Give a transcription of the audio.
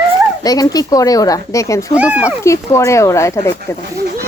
দেখেন কি করে ওরা, দেখেন শুধু কি করে ওরা, এটা দেখতে থাকেন।